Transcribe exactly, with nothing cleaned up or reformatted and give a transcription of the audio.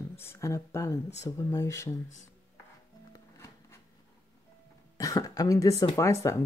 And a balance of emotions. I mean, this advice that I'm